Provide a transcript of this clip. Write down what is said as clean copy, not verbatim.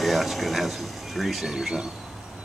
Yeah, it's gonna have some grease in it or something.